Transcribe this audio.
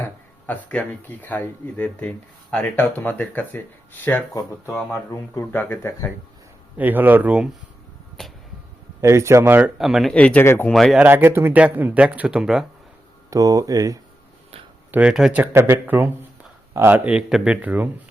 আজকে আমি কি খাই ঈদের দিন, আর এটাও তোমাদের কাছে শেয়ার করব। তো আমার রুম টুরটা আগে দেখাই। এই হলো রুম, এই হচ্ছে আমার, মানে এই জায়গায় ঘুমাই। আর আগে তুমি দেখছো তোমরা। তো এটা হচ্ছে একটা বেডরুম, আর এই একটা বেডরুম।